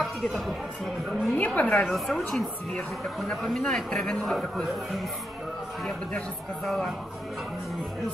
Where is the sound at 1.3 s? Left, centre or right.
Left.